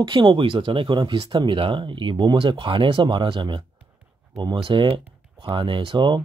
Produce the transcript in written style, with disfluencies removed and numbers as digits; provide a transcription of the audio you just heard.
Talking of 있었잖아요. 그거랑 비슷합니다. 이게 뭐뭇에 관해서 말하자면, 뭐뭇에 관해서.